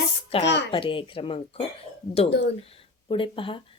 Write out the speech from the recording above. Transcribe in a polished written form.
काळ, पर्याय क्रमांक 2. 2. पुढे पहा.